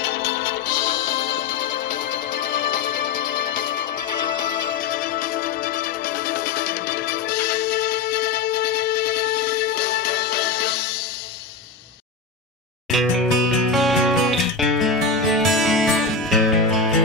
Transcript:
(no speech)